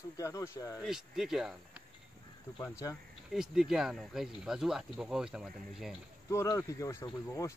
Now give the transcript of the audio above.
تو کیہ نو شیر؟ اِش دی کیہ نو۔ تو پانچا؟ اِش دی کیہ نو، غیژی بازو اہتی بوغاؤ اوشتام ہتے موژین۔ تو اورار پھیکی اوشتاؤ کوئی بوغاؤ؟